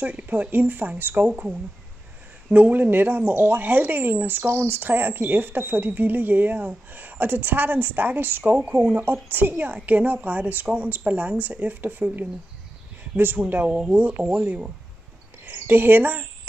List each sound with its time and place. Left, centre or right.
0.0 s speech: right
1.3 s speech: right
2.5 s speech: right
4.5 s speech: right
8.5 s speech: right
13.7 s speech: centre
13.9 s speech: right
14.2 s speech: right
15.4 s speech: right